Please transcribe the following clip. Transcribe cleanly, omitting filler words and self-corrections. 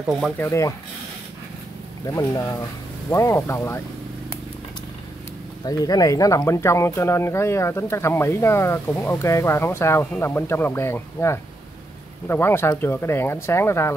Cùng băng keo đen để mình quấn một đầu lại. Tại vì cái này nó nằm bên trong cho nên cái tính chất thẩm mỹ nó cũng ok các bạn, không có sao, nó nằm bên trong lồng đèn nha. Chúng ta quấn sao chừa cái đèn ánh sáng nó ra.